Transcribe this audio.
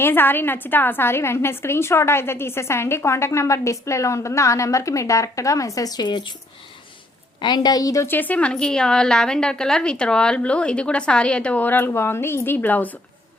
ఏ sorry నచ్చితే ఆ sorry వెంటనే స్క్రీన్ షాట్ అయితే తీసేసేయండి. కాంటాక్ట్ నెంబర్ డిస్ప్లేలో ఉంటుంది, ఆ నెంబర్కి మీరు డైరెక్ట్గా మెసేజ్ చేయొచ్చు. అండ్ ఇది వచ్చేసి మనకి lavender colour with royal blue. ఇది కూడా సారీ అయితే ఓవరాల్ బాగుంది. ఇది బ్లౌజ్.